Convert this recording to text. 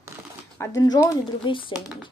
Один жовтий, другий синій.